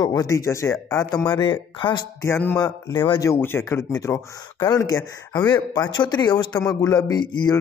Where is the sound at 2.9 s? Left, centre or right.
Left.